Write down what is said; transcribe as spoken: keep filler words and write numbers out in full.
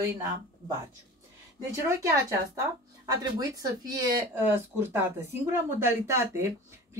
Doina Baciu. Deci rochia aceasta a trebuit să fie uh, scurtată. Singura modalitate